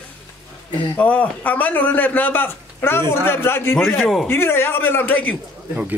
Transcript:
Oh, amani urnep nambak. Ra urnep thank you. Ibira yakabelam, thank you. Okay.